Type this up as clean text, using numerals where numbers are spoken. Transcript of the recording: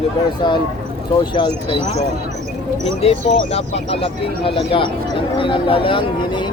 Universal Social Pension. Hindi po napakalaking halaga ng pinalalang hinihingi.